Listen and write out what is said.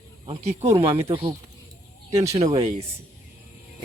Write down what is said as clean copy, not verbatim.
আমি কি করবো, আমি তো খুব টেনশনে পড়ে গেছি।